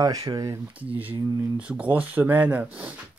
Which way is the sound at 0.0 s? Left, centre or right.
Right.